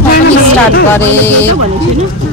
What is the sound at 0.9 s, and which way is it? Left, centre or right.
Speech, centre.